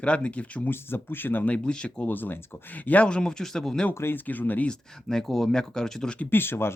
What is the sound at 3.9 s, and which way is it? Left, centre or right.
Speech, left.